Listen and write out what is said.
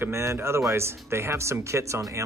Recommend. Otherwise, they have some kits on Amazon.